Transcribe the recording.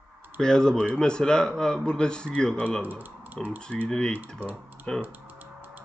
Beyaza boyuyor. Mesela burada çizgi yok. Allah Allah. Bu çizgi nereye gitti falan. Değil mi?